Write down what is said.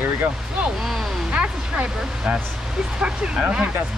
Here we go. Whoa, that's a striper. He's touching I don't think that's